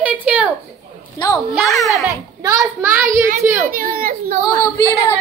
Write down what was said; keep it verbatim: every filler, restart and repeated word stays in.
YouTube. No, mine. No, it's my YouTube. I'm doing this no. Oh, be.